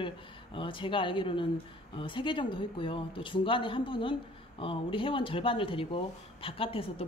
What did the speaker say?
제가 알기로는 3개 정도 했고요. 또 중간에 한 분은 우리 회원 절반을 데리고 바깥에서 또.